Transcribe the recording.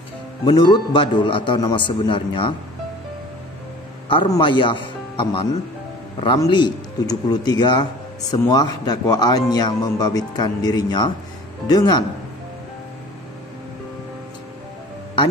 Menurut Badul atau nama sebenarnya Armayah Aman Ramli, 73, semua dakwaan yang membabitkan dirinya dengan